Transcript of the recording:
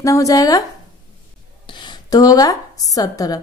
कितना हो जाएगा? तो होगा 17।